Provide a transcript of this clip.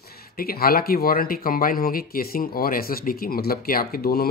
ठीक है। हालांकि वारंटी कंबाइन होगी केसिंग और SSD की, मतलब कि आपके दोनों में।